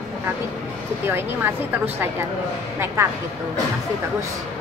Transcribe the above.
Tapi si Tio ini masih terus saja nekat gitu, masih terus.